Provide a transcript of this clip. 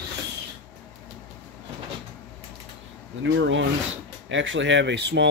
The newer ones actually have a small